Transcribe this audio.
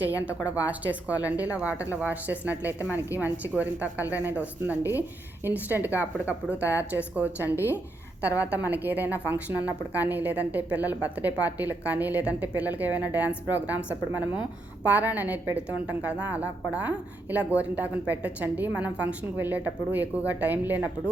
చెయ్యి అంతా కూడా వాష్ చేసుకోవాలండి. ఇలా వాటర్లో వాష్ చేసినట్లయితే మనకి మంచి గోరింటాకు కలర్ అనేది వస్తుందండి. ఇన్స్టెంట్గా అప్పటికప్పుడు తయారు చేసుకోవచ్చండి. తర్వాత మనకి ఏదైనా ఫంక్షన్ ఉన్నప్పుడు కానీ, లేదంటే పిల్లల బర్త్డే పార్టీలకు కానీ, లేదంటే పిల్లలకి ఏమైనా డ్యాన్స్ ప్రోగ్రామ్స్ అప్పుడు మనము పారాణి అనేది పెడుతూ ఉంటాం కదా, అలా కూడా ఇలా గోరింటాకును పెట్టొచ్చండి. మనం ఫంక్షన్కి వెళ్ళేటప్పుడు ఎక్కువగా టైం లేనప్పుడు.